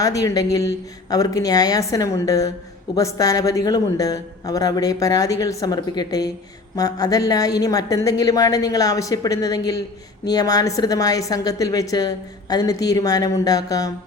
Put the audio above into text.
പരാതിയുണ്ടെങ്കിൽ അവർക്ക് ന്യായാസനമുണ്ട്, ഉപസ്ഥാനപതികളുമുണ്ട്. അവർ അവിടെ പരാതികൾ സമർപ്പിക്കട്ടെ. അതല്ല, ഇനി മറ്റെന്തെങ്കിലുമാണ് നിങ്ങൾ ആവശ്യപ്പെടുന്നതെങ്കിൽ നിയമാനുസൃതമായ സംഘത്തിൽ വെച്ച് അതിന് തീരുമാനമുണ്ടാക്കാം.